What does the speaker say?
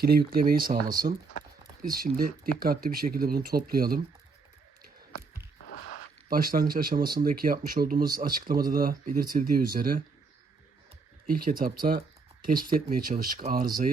Yine yüklemeyi sağlasın. Biz şimdi dikkatli bir şekilde bunu toplayalım. Başlangıç aşamasındaki yapmış olduğumuz açıklamada da belirtildiği üzere ilk etapta tespit etmeye çalıştık arızayı.